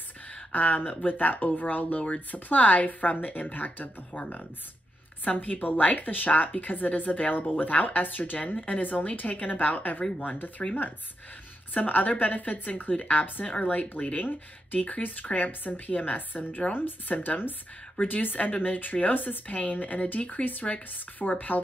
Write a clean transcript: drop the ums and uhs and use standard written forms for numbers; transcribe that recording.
With that overall lowered supply from the impact of the hormones. Some people like the shot because it is available without estrogen and is only taken about every 1 to 3 months. Some other benefits include absent or light bleeding, decreased cramps and PMS symptoms, reduced endometriosis pain, and a decreased risk for pelvic